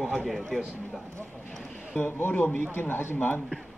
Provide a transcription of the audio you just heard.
하게 되었습니다. 어려움이 있기는 하지만.